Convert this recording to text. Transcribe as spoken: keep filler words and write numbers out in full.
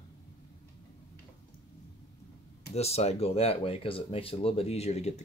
this side go that way because it makes it a little bit easier to get the